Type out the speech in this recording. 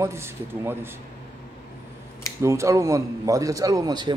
마디씩 해, 두 마디씩. 너무 짧으면, 마디가 짧으면 세.